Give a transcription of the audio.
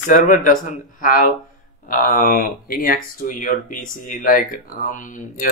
Server doesn't have any access to your PC, like